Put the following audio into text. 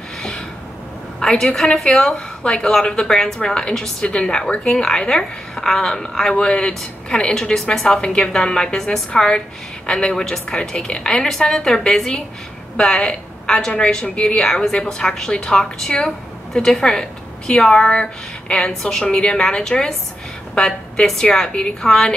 I do kind of feel like a lot of the brands were not interested in networking either. I would kind of introduce myself and give them my business card, and they would just kind of take it. I understand that they're busy, but at Generation Beauty, I was able to actually talk to the different PR and social media managers. But this year at BeautyCon,